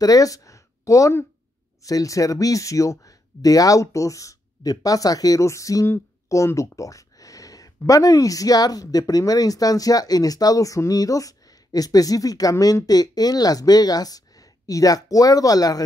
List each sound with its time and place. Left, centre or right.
0.0 s speech: left